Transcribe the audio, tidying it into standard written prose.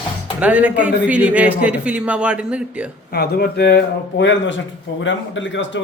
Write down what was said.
എടാ, അതിനൊക്കെ ഏഷ്യാനെറ്റ് ഫിലിം അവാർഡിൽ നിന്ന് കിട്ടിയോ? അത് മറ്റേ പോയായിരുന്നു, പക്ഷെ പ്രോഗ്രാം ടെലികാസ്റ്റ്.